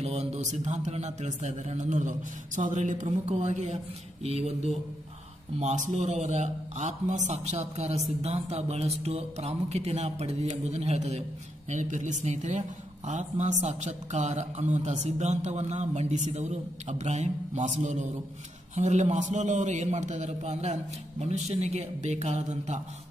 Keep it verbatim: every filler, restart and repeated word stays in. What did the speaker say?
ಕೆಲವೊಂದು ಸಿದ್ಧಾಂತಗಳನ್ನ ತಿಳಿಸ್ತಾ ಇದ್ದಾರೆ ಅನ್ನೋದು ನೋಡಿದೆವು. ಸೊ ಅದರಲ್ಲಿ ಪ್ರಮುಖವಾಗಿ ಈ ಒಂದು ಮಾಸ್ಲೋರವರ ಆತ್ಮ ಸಾಕ್ಷಾತ್ಕಾರ ಸಿದ್ಧಾಂತ ಬಹಳಷ್ಟು ಪ್ರಾಮುಖ್ಯತೆಯನ್ನು ಪಡೆದಿದೆ ಎಂಬುದನ್ನು ಹೇಳ್ತದೆ. ನೆನಪಿರಲಿ ಸ್ನೇಹಿತರೆ, ಆತ್ಮ ಸಾಕ್ಷಾತ್ಕಾರ ಅನ್ನುವಂಥ ಸಿದ್ಧಾಂತವನ್ನ ಮಂಡಿಸಿದವರು ಅಬ್ರಹಾಂ ಮಾಸ್ಲೋರವರು. ಹಾಗಾದ್ರೆ ಮಾಸ್ಲೋರವರು ಏನು ಮಾಡ್ತಾ ಇದ್ದಾರಪ್ಪ ಅಂದ್ರೆ, ಮನುಷ್ಯನಿಗೆ ಬೇಕಾದಂಥ